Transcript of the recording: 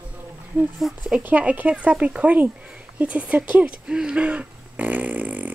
I can't stop recording. He's just so cute.